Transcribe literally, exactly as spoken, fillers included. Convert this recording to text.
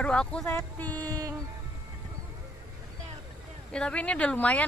Baru aku setting. Ya tapi ini udah lumayan.